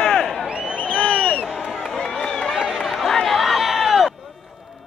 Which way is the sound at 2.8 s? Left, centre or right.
Centre.